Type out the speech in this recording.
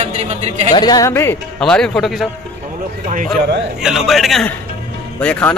बैठ जाए हम भी, हमारी भी फोटो खींचो। हम लोग कहाँ जा रहा है? ये लोग बैठ गए भैया खाना।